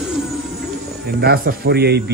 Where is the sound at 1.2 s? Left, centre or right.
Right.